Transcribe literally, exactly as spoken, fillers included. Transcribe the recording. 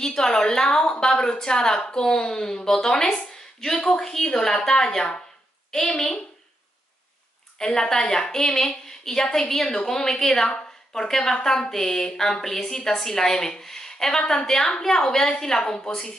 A los lados, va abrochada con botones. Yo he cogido la talla M, es la talla M, y ya estáis viendo cómo me queda, porque es bastante ampliecita así la M. Es bastante amplia, os voy a decir la composición.